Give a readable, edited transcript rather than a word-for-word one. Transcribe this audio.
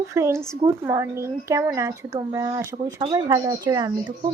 Friends, good morning. কেমন আছো তোমরা? আশা করি সবাই ভালো আছো আর আমি তো খুব।